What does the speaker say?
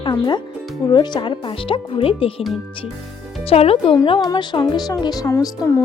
আমরা পুরো চারপাশটা ঘুরে দেখে নিচ্ছি। চলো তোমরাও আমার সঙ্গে সঙ্গে সমস্ত।